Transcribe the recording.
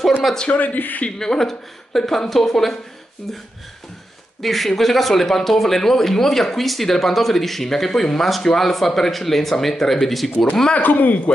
Formazione di scimmie, guardate le pantofole di scimmia. In questo caso le pantofole, i nuovi acquisti delle pantofole di scimmia, che poi un maschio alfa per eccellenza metterebbe di sicuro. Ma comunque,